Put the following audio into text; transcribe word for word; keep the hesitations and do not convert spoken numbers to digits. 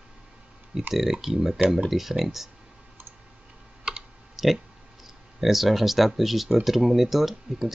E ter aqui uma câmera diferente. Ok? Era só arrastar depois isto para outro monitor e continuar.